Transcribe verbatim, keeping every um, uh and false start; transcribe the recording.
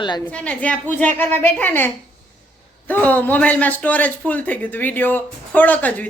લાગે છે ને, જ્યાં પૂજા કરવા બેઠા ને તો મોબાઈલમાં સ્ટોરેજ ફૂલ થઈ ગયું હતું, વિડીયો થોડોક જ.